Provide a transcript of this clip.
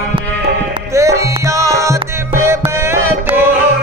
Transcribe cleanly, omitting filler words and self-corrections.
तेरी याद में बैठे।